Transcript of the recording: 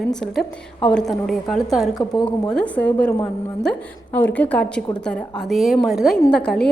சொல்லிட்டு அவர் தன்னுடைய கழுத்தை அறுக்க போகும்போது சிவபெருமான் வந்து அவருக்கு காட்சி கொடுத்தாரு. அதே மாதிரி தான் இந்த கலி.